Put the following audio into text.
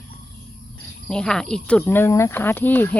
นี่ค่ะ อีกจุดหนึ่งนะคะที่